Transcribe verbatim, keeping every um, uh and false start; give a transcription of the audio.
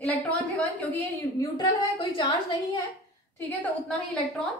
Electron भी one, क्योंकि ये न्यूट्रल है, कोई चार्ज नहीं है, ठीक है, तो उतना ही इलेक्ट्रॉन।